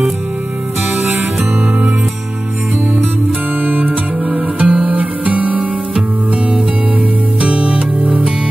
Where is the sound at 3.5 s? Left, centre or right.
Right.